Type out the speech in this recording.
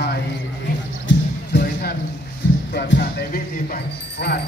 โดยท่าน ประธานในพิธีฝ่ายว่า